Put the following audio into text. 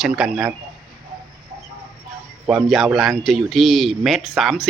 ช่นกันนะครับ ความยาวรางจะอยู่ที่เมตร